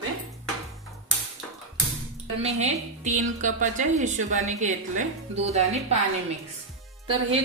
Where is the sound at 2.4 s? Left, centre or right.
Centre.